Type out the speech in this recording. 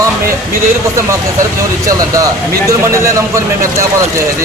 మీ దగ్గరికి వస్తే మాకు సరుకు ఎవరు ఇచ్చేయాలంట? మీ ఇద్దరు మందిలే నమ్ముకొని మేము ఎంత వ్యాపారం చేయాలి?